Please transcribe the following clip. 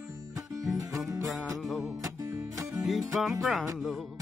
Keep 'em crying, Lord. Keep 'em crying, Lord.